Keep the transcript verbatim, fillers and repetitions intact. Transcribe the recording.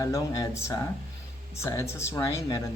Along EDSA, sa EDSA Shrine, meron.